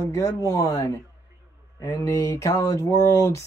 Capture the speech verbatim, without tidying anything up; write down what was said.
A good one in the College World.